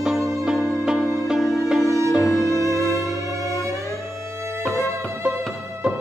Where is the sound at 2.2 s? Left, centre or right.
Left.